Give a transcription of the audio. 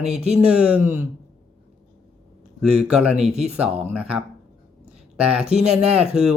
ณีที่ 1 หรือกรณีที่ 2 นะครับ แต่ที่แน่ ๆ คือ